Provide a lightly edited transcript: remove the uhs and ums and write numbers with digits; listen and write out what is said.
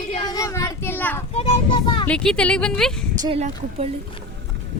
ಲಿಖಿತ್, ಎಲ್ಲಿಗೆ ಬಂದ್ವಿ? ಕುಪ್ಪಳ್ಳಿ.